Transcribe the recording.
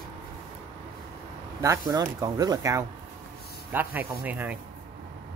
Đát của nó thì còn rất là cao, đát 2022.